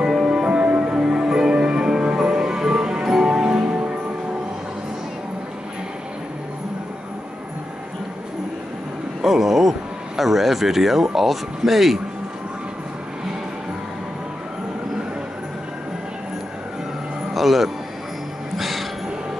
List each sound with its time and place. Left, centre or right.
0.0 s music: centre
0.5 s music: right
3.6 s music: right
9.2 s speech: centre
17.3 s music: centre
18.6 s a sound: centre